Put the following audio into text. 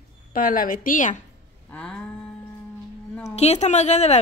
Para la Betía. Ah, no. ¿Quién está más grande, la